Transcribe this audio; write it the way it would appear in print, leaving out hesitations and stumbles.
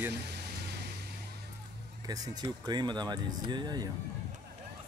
Né? Quer sentir o clima da maresia e aí, ó.